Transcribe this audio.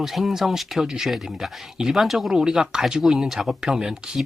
생성시켜 주셔야 됩니다. 일반적으로 우리가 가지고 있는 작업 평면.